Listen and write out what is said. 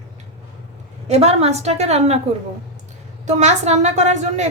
এবার মাছটাকে রান্না করব। তো মাছ রান্না করার জন্য।